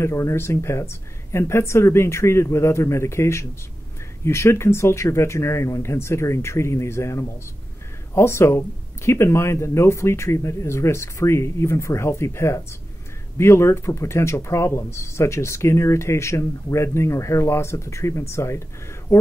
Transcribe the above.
Or nursing pets, and pets that are being treated with other medications. You should consult your veterinarian when considering treating these animals. Also, keep in mind that no flea treatment is risk-free, even for healthy pets. Be alert for potential problems, such as skin irritation, reddening, or hair loss at the treatment site, or